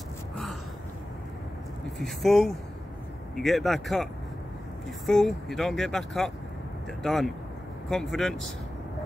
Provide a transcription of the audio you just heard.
If you fall, you get back up. If you fall, you don't get back up, you're done. Confidence.